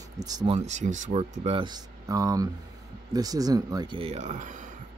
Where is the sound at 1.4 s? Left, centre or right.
Right.